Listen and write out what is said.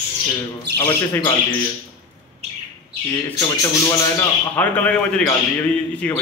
ये देखो अब अच्छे से ही पालती है ये इसका बच्चा ब्लू वाला है ना, हर कलर के बच्चे निकालती है। अभी इसी का।